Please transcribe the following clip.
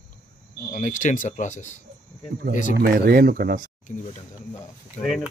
Next ఏంటి sir process? ఇప్పుడు ఆమె రేణుకనా? కింద పెట్టండి సార్.